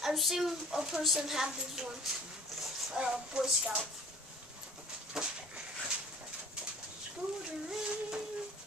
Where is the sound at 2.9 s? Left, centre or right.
Centre.